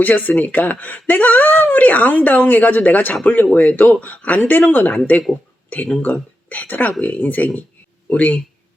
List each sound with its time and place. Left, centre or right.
0.0 s speech: left